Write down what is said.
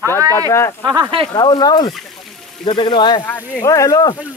प्याज काट रहा है। राहुल राहुल इधर देख लो, हाय। ओए हेलो।